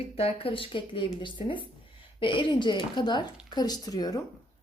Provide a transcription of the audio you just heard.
Bitter karışık ekleyebilirsiniz. Ve erinceye kadar karıştırıyorum.